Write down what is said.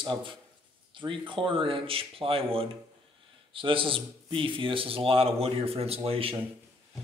Of 3/4 inch plywood. So this is beefy. This is a lot of wood here for insulation.